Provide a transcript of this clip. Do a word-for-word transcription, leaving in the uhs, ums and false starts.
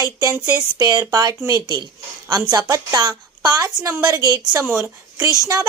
साहित्यांचे spare part मिळतील. आमचा पत्ता पाच नंबर गेट समोर, कृष्णा.